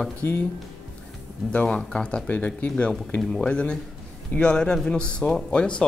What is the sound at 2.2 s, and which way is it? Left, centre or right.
Speech, left.